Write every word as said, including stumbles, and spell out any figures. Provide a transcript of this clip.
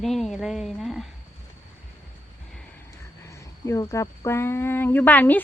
นี่นี่เลยนะคะ อยู่กับกวางอยู่บ้านมี